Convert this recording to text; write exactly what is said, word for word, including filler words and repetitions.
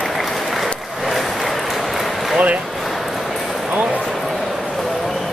Ole. Vamos.